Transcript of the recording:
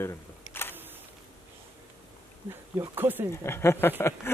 るんだ。よこせみたいな。